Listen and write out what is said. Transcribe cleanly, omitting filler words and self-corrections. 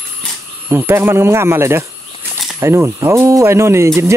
ແປງມັນງາມໆມາເລີຍເດີ ໄອ້ນູນ. ໂອ້ ໄອ້ນູນນີ້ເຢັ